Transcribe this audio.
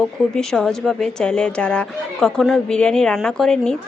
খুবই সহজভাবে চাইলে যারা কখনো বিরিয়ানি রান্না করেননি।